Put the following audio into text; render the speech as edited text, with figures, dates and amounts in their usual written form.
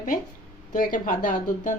তো এটা দুর্দান্ত।